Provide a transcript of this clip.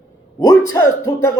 월차 뒀다가.